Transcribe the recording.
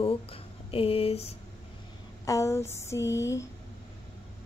Is LC.